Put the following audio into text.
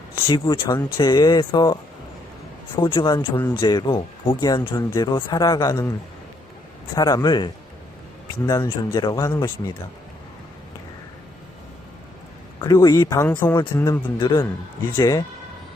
지구 전체에서 소중한 존재로, 고귀한 존재로 살아가는 사람을 빛나는 존재라고 하는 것입니다. 그리고 이 방송을 듣는 분들은 이제